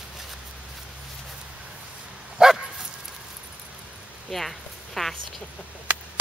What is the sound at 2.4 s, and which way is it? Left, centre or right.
Dog, centre.